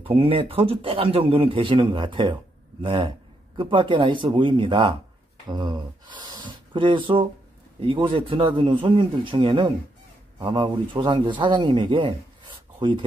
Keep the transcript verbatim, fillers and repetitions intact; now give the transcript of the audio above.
동네 터줏대감 정도는 되시는 것 같아요. 네, 뜻밖에나 있어 보입니다. 어, 그래서 이곳에 드나드는 손님들 중에는 아마 우리 조상길 사장님에게 거의